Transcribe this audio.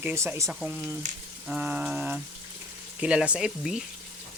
Kayo sa isa kong kilala sa FB.